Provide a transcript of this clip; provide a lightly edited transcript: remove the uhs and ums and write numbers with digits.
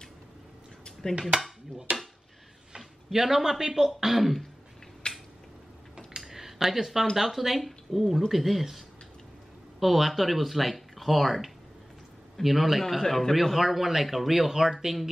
Thank you. You're welcome. You know, my people, I just found out today. Ooh, look at this. Oh, I thought it was like hard. You know, like No, a real hard one, like a real hard thing.